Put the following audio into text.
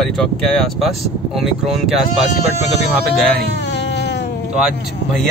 चौक के आसपास, ओमिक्रोन के आसपास ही, बट मैं कभी वहाँ पे गया नहीं। तो आज भैया।